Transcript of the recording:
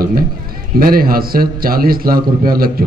में मेरे हाथ से 40 लाख रुपया लग चुका।